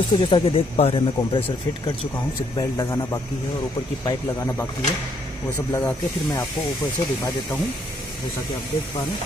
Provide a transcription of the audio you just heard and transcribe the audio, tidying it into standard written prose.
दोस्तों जैसा कि देख पा रहे हैं मैं कंप्रेसर फिट कर चुका हूँ, सीट बेल्ट लगाना बाकी है और ऊपर की पाइप लगाना बाकी है, वो सब लगा के फिर मैं आपको ऊपर से दिखा देता हूँ। जैसा कि आप देख पा रहे हैं।